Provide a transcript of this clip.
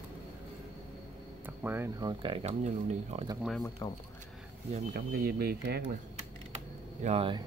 Tắt máy thôi, kệ cắm vô luôn đi, khỏi tắt máy mất công. Giờ em cắm cái USB khác nè. Rồi.